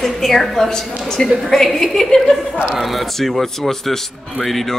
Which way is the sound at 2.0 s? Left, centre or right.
Centre.